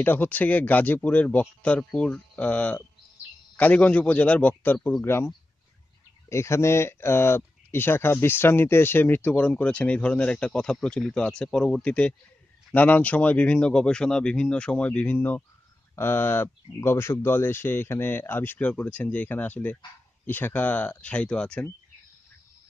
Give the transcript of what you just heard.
এটা হচ্ছে গিয়ে গাজীপুরের বক্তারপুর, কালীগঞ্জ উপজেলার বক্তারপুর গ্রাম। এখানে ঈশা খাঁ বিশ্রাম নিতে এসে মৃত্যুবরণ করেছেন, এই ধরনের একটা কথা প্রচলিত আছে। পরবর্তীতে নানান সময় বিভিন্ন গবেষণা, বিভিন্ন সময় বিভিন্ন গবেষক দল এসে এখানে আবিষ্কার করেছেন যে এখানে আসলে ঈশা খাঁ শায়িত আছেন।